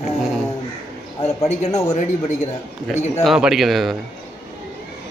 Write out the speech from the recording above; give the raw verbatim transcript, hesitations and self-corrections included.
அதில் படிக்கணும்னா ஒரு அடி படிக்கிறேன். படிக்கட்டா? ஆ, படிக்கிறேன்.